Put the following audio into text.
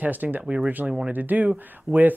Testing that we originally wanted to do with.